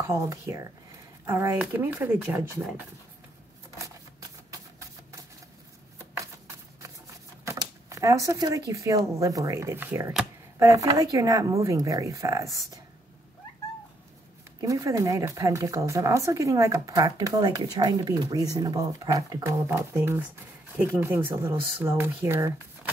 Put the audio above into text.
called here. All right, give me for the Judgment. I also feel like you feel liberated here, but I feel like you're not moving very fast. Give me for the Knight of Pentacles. I'm also getting like a practical, like you're trying to be reasonable, practical about things, taking things a little slow here.